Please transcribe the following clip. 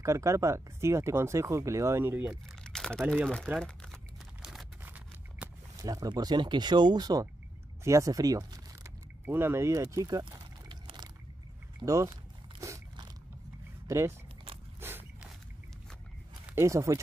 Pescar carpa, siga este consejo que le va a venir bien. Acá les voy a mostrar las proporciones que yo uso si hace frío. Una medida chica, 2, 3. Eso fue.